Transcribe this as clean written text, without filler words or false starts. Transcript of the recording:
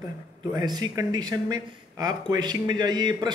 है। तो ऐसी कंडीशन में आप क्वेश्चनिंग में जाइए, ये प्रश्न।